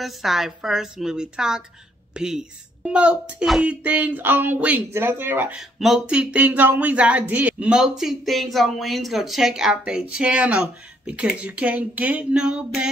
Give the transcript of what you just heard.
Side First Movie Talk. Peace. Multi Things on Wings. Did I say it right? Multi Things on Wings. I did. Multi Things on Wings. Go check out their channel because you can't get no better.